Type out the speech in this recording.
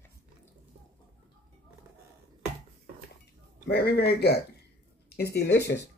Very, very good. It's delicious.